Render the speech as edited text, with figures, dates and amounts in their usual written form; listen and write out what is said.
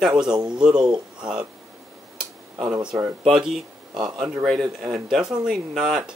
That was a little, I don't know what's the right, buggy, underrated, and definitely not